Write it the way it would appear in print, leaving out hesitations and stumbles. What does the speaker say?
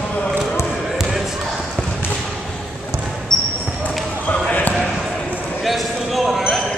You guys are still going, all right?